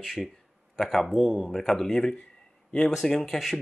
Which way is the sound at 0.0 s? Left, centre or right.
Centre.